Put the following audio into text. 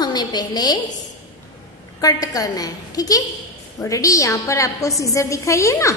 हमें पहले कट करना है, ठीक है। ऑलरेडी यहाँ पर आपको सीजर दिखाई है ना।